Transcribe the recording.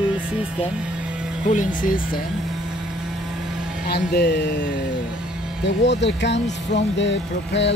System, cooling system, and the water comes from the propel.